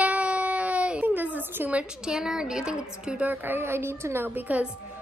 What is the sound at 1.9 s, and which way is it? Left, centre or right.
A woman's voice, centre.